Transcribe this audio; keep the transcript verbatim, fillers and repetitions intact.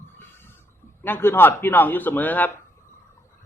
ยังคืนหอดพี่น้องอยู่เสมอครับ